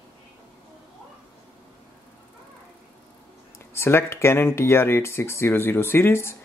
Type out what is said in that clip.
Select Canon TR8600 series.